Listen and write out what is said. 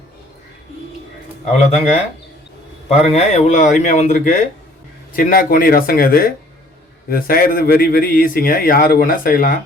அவ்வளோதாங்க. பாருங்கள் எவ்வளோ அருமையாக வந்திருக்கு. சின்ன கோணி ரசங்க இது. இதை செய்கிறது வெரி வெரி ஈஸிங்க. யார் வேணால் செய்யலாம்.